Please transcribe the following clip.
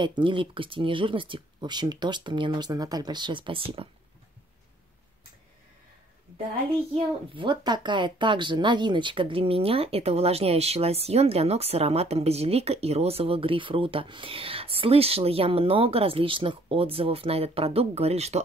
Ни липкости, ни жирности. В общем, то, что мне нужно. Наталья, большое спасибо. Далее вот такая также новиночка для меня. Это увлажняющий лосьон для ног с ароматом базилика и розового грейпфрута. Слышала я много различных отзывов на этот продукт. Говорили, что